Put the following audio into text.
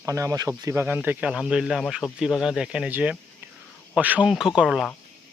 মানে আমার সবজি বাগান থেকে আলহামদুলিল্লাহ আমার সবজি বাগানে দেখেন এই যে অসংখ্য করলা।